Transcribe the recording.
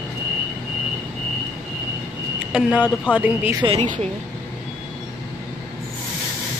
And now departing B33.